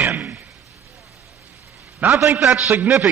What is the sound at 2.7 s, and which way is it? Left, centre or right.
Speech, right.